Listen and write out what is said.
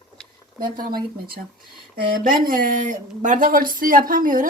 Ben tarafa gitmeyeceğim. Ben bardak ölçüsü yapamıyorum.